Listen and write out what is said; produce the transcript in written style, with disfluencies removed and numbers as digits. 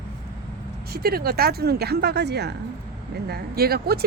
시들은 거 따주는 게 한 바가지야. 맨날. 얘가 꽃이.